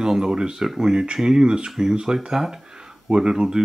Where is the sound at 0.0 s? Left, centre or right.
Centre.